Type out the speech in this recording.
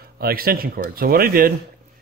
extension cord. So what I did